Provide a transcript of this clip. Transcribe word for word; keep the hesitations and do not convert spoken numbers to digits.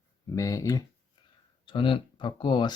매일. 저는 바꾸어.